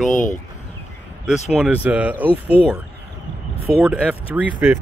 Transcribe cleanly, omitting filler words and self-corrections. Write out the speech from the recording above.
Gold. This one is a 04 Ford F-350.